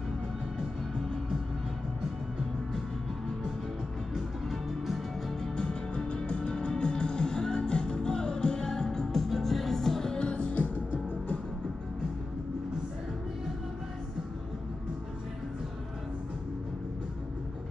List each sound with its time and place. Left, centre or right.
4.5 s music: centre
5.4 s music: centre; by 11.3 s left